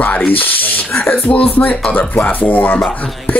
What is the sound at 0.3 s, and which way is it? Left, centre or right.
Speech, left.